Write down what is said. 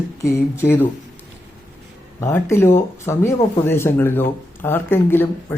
ചെയ്തു. നാട്ടിലോ സമീപ പ്രദേശങ്ങളിലോ ആർക്കെങ്കിലും.